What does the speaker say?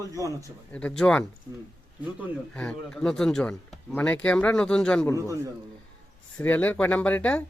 জোয়ান হচ্ছে ভাই। এটা জোয়ান। নতুন জন। হ্যাঁ, নতুন জোয়ান, মানে কি আমরা নতুন জোয়ান বলবো। নতুন জন বলবো। সিরিয়ালের কয় নাম্বার এটা?